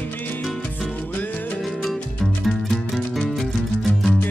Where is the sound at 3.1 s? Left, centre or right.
Centre.